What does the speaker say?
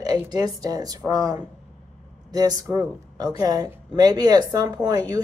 A distance from this group, okay? Maybe at some point you